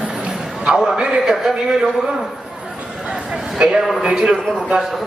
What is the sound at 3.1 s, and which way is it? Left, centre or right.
Speech, right.